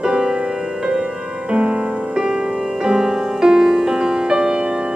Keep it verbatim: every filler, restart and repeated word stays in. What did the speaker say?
(no speech)